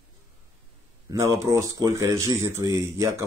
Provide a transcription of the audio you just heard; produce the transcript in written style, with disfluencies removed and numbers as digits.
На вопрос, сколько лет жизни твоей, Яков